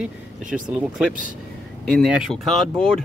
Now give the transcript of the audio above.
It's just the little clips in the actual cardboard.